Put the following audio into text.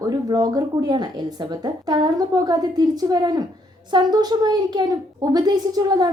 ഒരു വ്ളോഗർ കൂടിയാണ് എലിസബത്ത്. തളർന്നു പോകാതെ തിരിച്ചു വരാനും സന്തോഷമായിരിക്കാനും ഉപദേശിച്ചുള്ളതാണ്.